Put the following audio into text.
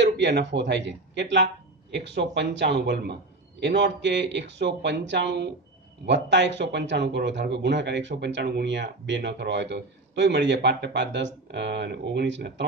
રૂપિયા નફો થાય છે. કેટલા? 195 બલ્બમાં. એનો અર્થ કે 195 વત્તા 195 કરો, ધારો કે ગુણાકાર 195 ગુણ્યા 2 ન કરવા હોય તોય મળી જાય. 5 5 10 19 ને 3.